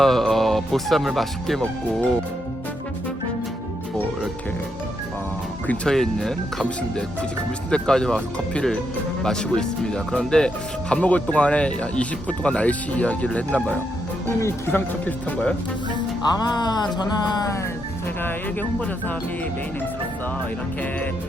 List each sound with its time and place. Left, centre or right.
0.0 s speech: centre
5.6 s speech: centre
5.9 s speech: centre
7.7 s speech: centre
16.4 s speech: left